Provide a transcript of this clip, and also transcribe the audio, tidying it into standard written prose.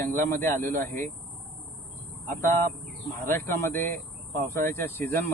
जंगलामध्ये आलेलो आहे. आता महाराष्ट्रामध्ये पावसाळ्याच्या सीझन.